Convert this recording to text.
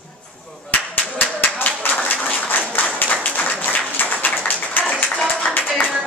That is so unfair.